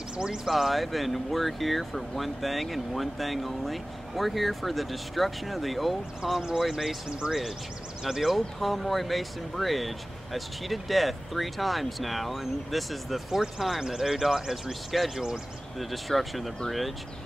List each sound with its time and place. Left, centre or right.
0.5 s speech: centre
7.1 s speech: right
8.0 s speech: centre